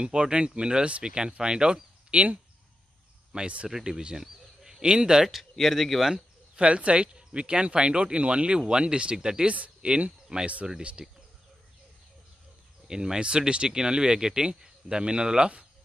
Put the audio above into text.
Important minerals we can find out in Mysuru division. In that, here they given felsite, we can find out in only one district, that is in Mysuru district. In Mysuru district only we are getting the mineral of